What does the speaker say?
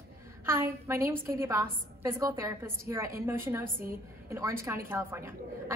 Hi, my name is Katie Boss, physical therapist here at InMotion OC in Orange County, California.